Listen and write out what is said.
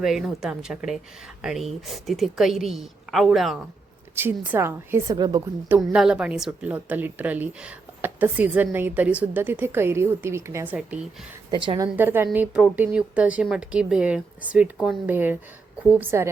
वेळ नव्हता आमच्याकडे. आणि तिथे कैरी, आवळा, चिंचा हे सगळं बघून तोंडाला पाणी सुटलं होतं लिटरली. आत्ता सीझन नाही तरीसुद्धा तिथे कैरी होती विकण्यासाठी. त्याच्यानंतर त्यांनी प्रोटीनयुक्त अशी मटकी भेळ, स्वीटकॉर्न भेळ, खूप साऱ्या.